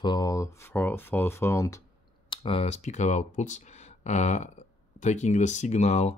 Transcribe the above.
for front speaker outputs, taking the signal